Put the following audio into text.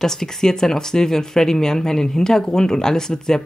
Das Fixiertsein auf Sylvie und Freddy mehr und mehr in den Hintergrund und alles wird sehr